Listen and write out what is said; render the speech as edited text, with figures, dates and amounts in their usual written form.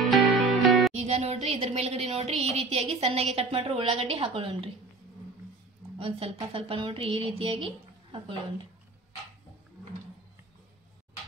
ಈಗ ನೋಡ್ರಿ, ಇದ್ರ ಮೇಲ್ಗಡೆ ನೋಡ್ರಿ ಈ ರೀತಿಯಾಗಿ ಸಣ್ಣಗೆ ಕಟ್ ಮಾಡ್ರಿ ಉಳ್ಳಾಗಡ್ಡಿ ಹಾಕೊಳ್ಳೋಣ್ರಿ. ಒಂದು ಸ್ವಲ್ಪ ಸ್ವಲ್ಪ ನೋಡ್ರಿ ಈ ರೀತಿಯಾಗಿ ಹಾಕೊಳ್ಳೋಣ್ರಿ.